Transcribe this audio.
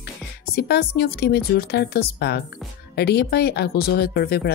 Sipas njoftimit zyrtar të SPAK, Rjepaj akuzohet për vepra.